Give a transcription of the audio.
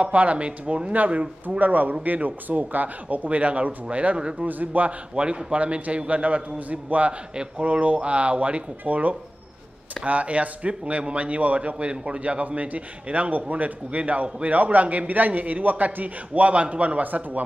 Palamenti bonna lwe lutuula lwabwe lugenda okusooka okubeera nga lutuula, era luno tetuuzibwa wali ku Palamenti ya Uganda, lwatuuzibwa Ekololo, wali ku Kololo airstrip nga emumanyiwa watera okubeera emikolo gya gavumenti, era ng'okulonda tukugenda okubeera, wabula ng'embiranye eri wakati w'abantu bano basatu.